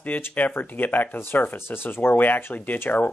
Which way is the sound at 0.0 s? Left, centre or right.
Left.